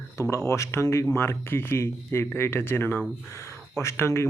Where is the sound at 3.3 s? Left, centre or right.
Left.